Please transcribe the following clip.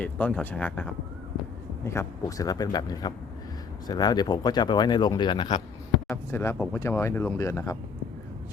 ต้นเขาชะงักนะครับ นี่ครับปลูกเสร็จแล้วเป็นแบบนี้ครับ เสร็จแล้วเดี๋ยวผมก็จะไปไว้ในโรงเรือนนะครับ เสร็จแล้วผมก็จะมาไว้ในโรงเรือนนะครับ